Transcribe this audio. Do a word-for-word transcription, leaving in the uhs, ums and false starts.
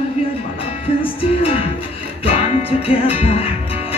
My love can still run together.